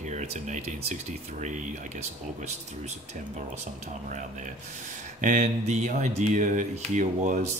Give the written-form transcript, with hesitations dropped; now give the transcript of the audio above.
Here it's in 1863, I guess August through September or sometime around there. And the idea here was